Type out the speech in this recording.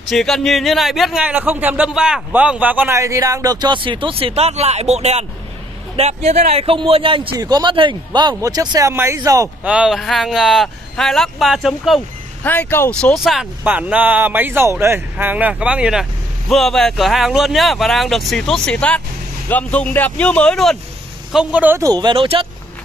Chỉ cần nhìn như này biết ngay là không thèm đâm va. Vâng, và con này thì đang được cho xì tút xì tát lại bộ đèn. Đẹp như thế này không mua nhanh chỉ có mất hình. Vâng, một chiếc xe máy dầu hàng 2 lắc 3.0, hai cầu số sàn, bản máy dầu đây, hàng này các bác nhìn này. Vừa về cửa hàng luôn nhá, và đang được xì tút xì tát. Gầm thùng đẹp như mới luôn, không có đối thủ về độ chất.